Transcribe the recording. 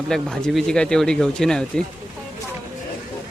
आपल्या भाजी बिजी काय तेवढी घेऊची नाही होती.